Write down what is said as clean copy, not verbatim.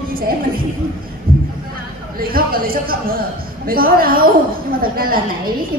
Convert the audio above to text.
Chia sẻ mình. Ly khóc là Ly sắp khóc nữa. Không có đâu, nhưng mà thật ra là nãy khi.